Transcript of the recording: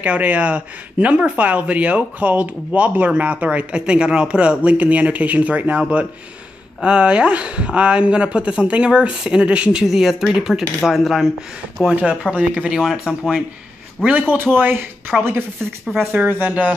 Out a Numberphile video called Wobbler Math, or I think, I don't know, I'll put a link in the annotations right now, but yeah, I'm gonna put this on Thingiverse in addition to the 3D printed design that I'm going to probably make a video on at some point. Really cool toy, probably good for physics professors and